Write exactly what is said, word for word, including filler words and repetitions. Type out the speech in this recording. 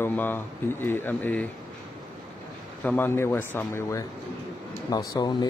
မှာ B A M A ပထမနှစ်ဝက်စာမေးပွဲနောက်ဆုံးနေ့။